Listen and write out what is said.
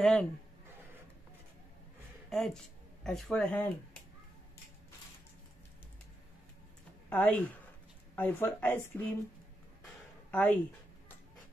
Hen. H, H for hen. I, I for ice cream. I.